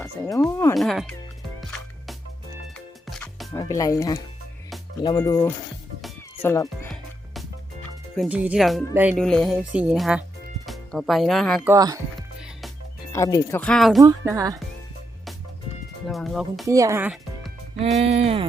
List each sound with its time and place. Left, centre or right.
0.0 s speech: centre
2.7 s music: centre
3.5 s speech: centre
11.7 s speech: centre
13.1 s speech: centre
14.0 s speech: centre
16.0 s speech: centre
16.6 s speech: centre
17.9 s speech: right